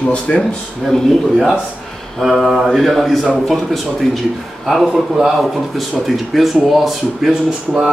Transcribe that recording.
Nós temos, né, no mundo, aliás. Ele analisa o quanto a pessoa tem de água corporal, o quanto a pessoa tem de peso ósseo, peso muscular.